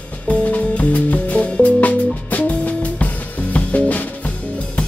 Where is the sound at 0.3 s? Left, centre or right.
Left.